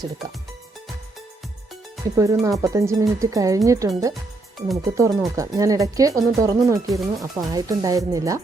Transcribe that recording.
എടുക്കാം. ഇപ്പോൾ ഒരു 45 മിനിറ്റ് കഴിഞ്ഞിട്ടുണ്ട്. നമുക്ക് തുറന്നു നോക്കാം. ഞാൻ ഇടയ്ക്ക് ഒന്ന് തുറന്നു നോക്കിയിരുന്നു, അപ്പോൾ ആയിട്ടുണ്ടായിരുന്നില്ല.